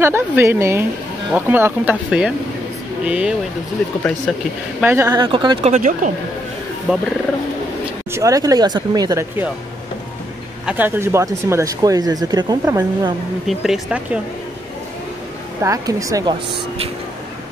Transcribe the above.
Nada a ver, né? Olha como tá feia. Eu ainda duvido comprar isso aqui. Mas qualquer dia eu compro. Olha que legal essa pimenta daqui, ó. Aquela que eles botam em cima das coisas. Eu queria comprar, mas não tem preço. Tá aqui, ó. Tá aqui nesse negócio.